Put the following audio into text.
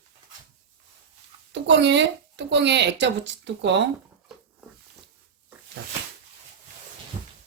뚜껑에 액자 붙인 뚜껑. 자.